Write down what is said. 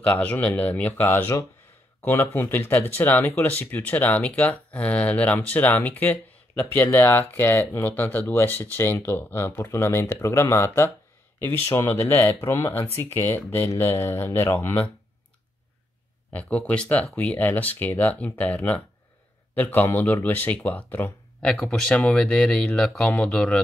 Caso, nel mio caso, con appunto il TED ceramico, la CPU ceramica, le RAM ceramiche, la PLA che è un 82S100 opportunamente programmata, e vi sono delle EPROM anziché delle ROM. Ecco, questa qui è la scheda interna del Commodore 264. Ecco, possiamo vedere il Commodore.